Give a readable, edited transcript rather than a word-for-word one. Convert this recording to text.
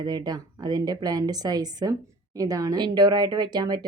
കേട്ടോ. അതിന്റെ plant size ഇതാണ്. ഇൻഡോറായിട്ട് വെക്കാൻ പറ്റുന്ന.